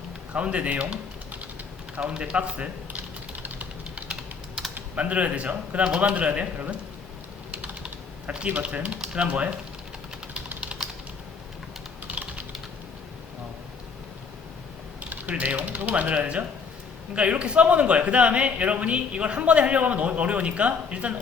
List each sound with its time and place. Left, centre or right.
0.3 s speech: right
2.0 s typewriter: right
4.9 s a man's voice: right
8.4 s a man's voice: right
10.6 s typing: right
12.0 s typing: right
15.1 s a man's voice: right